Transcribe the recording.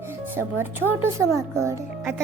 समोर छोटूस माकड. आता.